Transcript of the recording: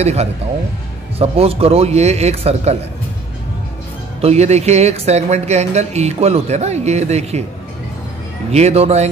दिखा देता हूँ। सपोज करो ये एक सर्कल है, तो ये देखिए एक सेगमेंट के एंगल इक्वल होते हैं ना, ये देखिए ये दोनों।